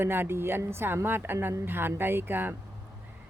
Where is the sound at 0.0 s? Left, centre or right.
Right.